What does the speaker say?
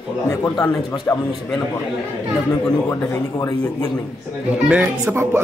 Mais kontaan nañ ci parce que amuñu si benn bor. Def nañ ko ni ñu ko defee, ni ko war a yëg, yëg nañ. Mais sa papa.